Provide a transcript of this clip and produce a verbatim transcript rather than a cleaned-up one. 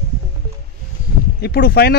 ఇప్పుడు ఫైనల్.